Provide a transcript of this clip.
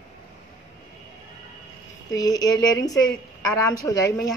तो ये लेयरिंग से आराम से हो जाएगी। मैं यहाँ।